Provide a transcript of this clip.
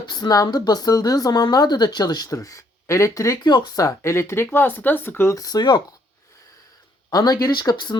Kapısından da basıldığı zamanlarda da çalıştırır. Elektrik yoksa, elektrik varsa da sıkıntısı yok. Ana giriş kapısından.